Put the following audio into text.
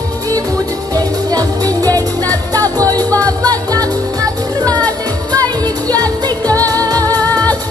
И будет песня звенеть над тобой в облаках, на крылатых твоих языках.